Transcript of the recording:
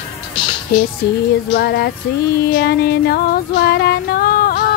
He sees what I see and he knows what I know.